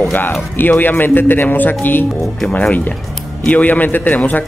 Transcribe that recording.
Ahogado. Y obviamente tenemos aquí, oh, qué maravilla. Y obviamente tenemos aquí